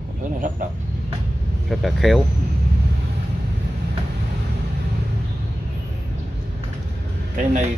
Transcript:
Rất là rất độc. Rất là khéo. Cái này.